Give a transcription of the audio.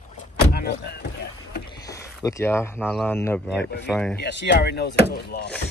I know that. Yeah. Look, y'all, not lining up right the frame. Yeah, she already knows it's total loss.